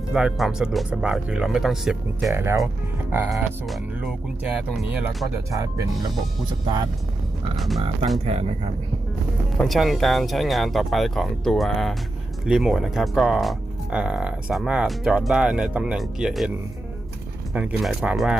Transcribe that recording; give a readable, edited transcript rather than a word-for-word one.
ได้ความสะดวกสบายคือเราไม่ต้องเสียบกุญแจแล้ว ส่วนรูกุญแจตรงนี้เราก็จะใช้เป็นระบบ push start มาตั้งแทนนะครับ ฟังก์ชันการใช้งานต่อไปของตัว รีโมทนะครับก็ สามารถจอดได้ในตำแหน่งเกียร์ N นั่นคือหมายความว่า